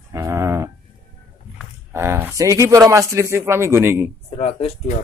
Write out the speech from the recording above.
Nah. Nah, sing iki piro, Mas, lipstick flamingo niki? 120.